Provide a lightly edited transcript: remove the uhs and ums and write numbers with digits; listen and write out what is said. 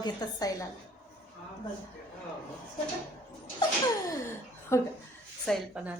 घेतच साईला. बघा. हो का? साईल पण आला.